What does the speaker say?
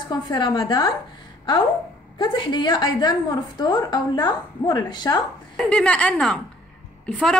تكون في رمضان أو كتحليه أيضا مور فطور أو لا مور العشاء. بما ان الفراولة.